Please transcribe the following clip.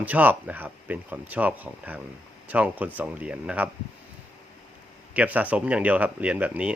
ชอบนะครับ เป็นความชอบของทางช่องคนสองเหรียญนะครับ เก็บสะสมอย่างเดียวครับเหรียญแบบนี้